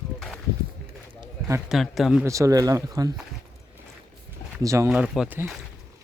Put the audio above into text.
হাঁটতে হাঁটতে আমরা চলে এলাম এখন জংলার পথে।